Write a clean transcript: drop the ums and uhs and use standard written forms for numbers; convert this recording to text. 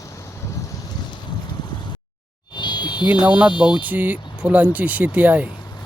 ही नवनाथ भाऊची फुलांची शेती आहे.